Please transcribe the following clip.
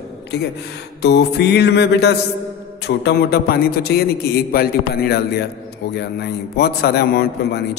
ठीक है। तो फील्ड में बेटा छोटा मोटा पानी तो चाहिए नहीं कि एक बाल्टी पानी डाल दिया हो गया, नहीं, बहुत सारे अमाउंट में पानी।